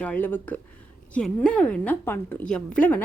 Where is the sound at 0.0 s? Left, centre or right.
Centre.